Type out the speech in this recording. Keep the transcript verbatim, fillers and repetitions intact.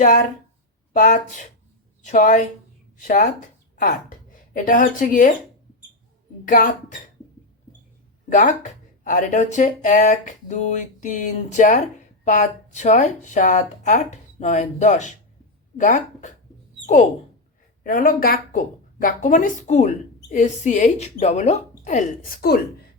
চার, পাঁচ, ছয়, সাত, আট। এটা হচ্ছে গিয়ে গাত, গাক। আর এটা হচ্ছে এক, দুই, তিন, চার, পাঁচ, ছয়, সাত, আট, নয়, দশ, গাক কো। এটা হলো গাক্কো। গাক্কো মানে school, S C H double O L, school.